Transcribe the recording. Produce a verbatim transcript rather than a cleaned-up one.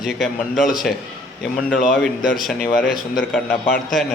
જે કાંઈ મંડળ છે એ મંડળો આવીને દર શનિવારે સુંદરકાંડના પાઠ થાય ને.